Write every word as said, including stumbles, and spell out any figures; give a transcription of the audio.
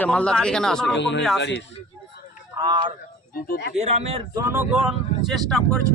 মালদা থেকে এখানে আসলো। আর গ্রামের জনগণ চেষ্টা করেছে।